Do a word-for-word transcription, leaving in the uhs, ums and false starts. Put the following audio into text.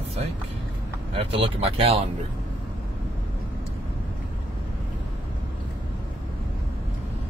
I think. I have to look at my calendar.